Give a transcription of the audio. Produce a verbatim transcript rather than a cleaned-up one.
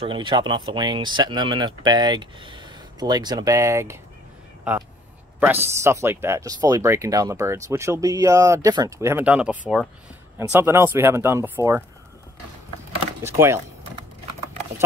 We're gonna be chopping off the wings, setting them in a bag, the legs in a bag, uh, breasts, stuff like that. Just fully breaking down the birds, which will be uh, different. We haven't done it before. And something else we haven't done before is quail.